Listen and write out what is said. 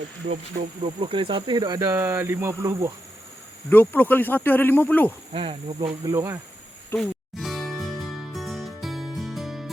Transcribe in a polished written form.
20 kali 100 ada 50 buah. 20 kali 100 ada 50. Ha, 50 gelung ah. Tu.